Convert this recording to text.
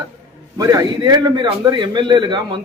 మరి 5 ఏళ్ళు మీరు అందరూ ఎమ్మెల్యేలుగా.